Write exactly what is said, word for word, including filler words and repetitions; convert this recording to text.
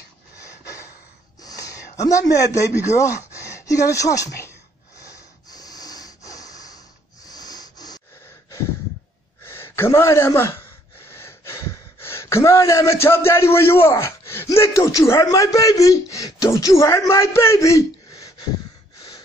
I'm not mad, baby girl. You gotta trust me. Come on, Emma. Come on, Emma. Tell Daddy where you are. Nick, don't you hurt my baby. Don't you hurt my baby.